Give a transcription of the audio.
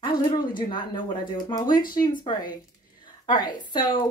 I literally do not know what I did with my WigSheen spray. All right, so